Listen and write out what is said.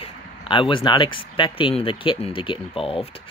I was not expecting the kitten to get involved.